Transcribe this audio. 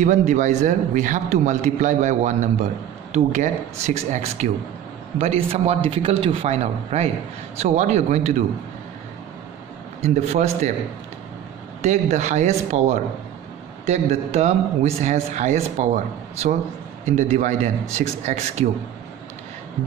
Given divisor, we have to multiply by one number to get 6x cube. But it's somewhat difficult to find out, right? So what you are going to do? In the first step, take the highest power, take the term which has highest power. So in the dividend, 6x cube.